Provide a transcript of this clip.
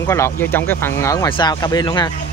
Có lọt vô trong cái phần ở ngoài sau cabin luôn ha.